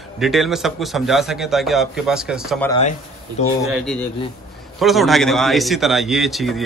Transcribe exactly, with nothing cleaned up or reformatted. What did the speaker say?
Detail में सब कुछ समझा सकें ताकि आपके पास कस्टमर आए। तो वैरायटी देख लें, थोड़ा सा उठा के देखो, हाँ इसी तरह ये चीज़।